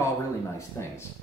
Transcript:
All really nice things.